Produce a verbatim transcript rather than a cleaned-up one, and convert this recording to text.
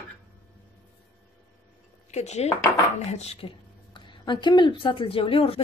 كتجي على هذا الشكل. غنكمل البساطل ديالي.